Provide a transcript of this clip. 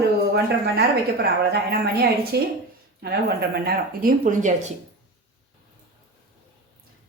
ஒரு 1.5 மணி நேரம் வைக்க போகிறேன், அவ்வளோதான். ஏன்னா மணி ஆயிடுச்சு, அதனால் 1.5 மணி நேரம். இதையும் புழிஞ்சாச்சு.